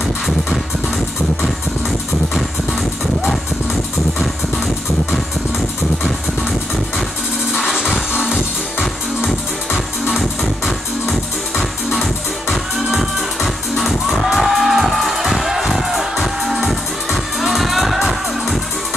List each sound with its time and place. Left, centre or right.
7.9 s music: centre
10.1 s music: centre